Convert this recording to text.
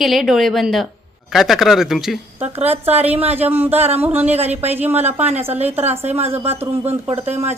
केले डोळे बंद. काय तक्रार आहे तुमची? तक्रार चारी माझ्या दारामधून निघाली पाहिजे. मला पाण्याचा लय त्रास आहे. माझं बाथरूम बंद पडतंय. माझ्या.